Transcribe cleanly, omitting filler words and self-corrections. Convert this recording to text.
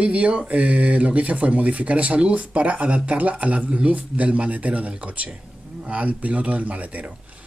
Vídeo, lo que hice fue modificar esa luz para adaptarla a la luz del maletero del coche, al piloto del maletero.